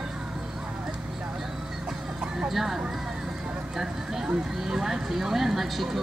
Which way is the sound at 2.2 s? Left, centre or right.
Centre.